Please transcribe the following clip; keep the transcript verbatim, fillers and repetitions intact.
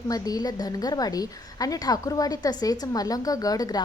मधील धनगरवाडी आणि ठाकूरवाडी तसेच मलंगगड.